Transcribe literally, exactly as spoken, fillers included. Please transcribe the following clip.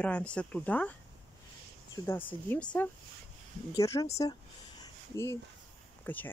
Опираемся туда, сюда садимся, держимся и качаем.